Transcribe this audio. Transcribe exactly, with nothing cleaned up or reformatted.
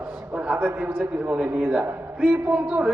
ওর হাতে দিয়ে বলছে কৃপণে নিয়ে যা। কৃপণ তো।